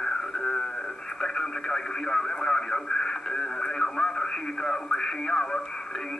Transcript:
het spectrum te kijken via een webradio. Regelmatig zie ik daar ook signalen in.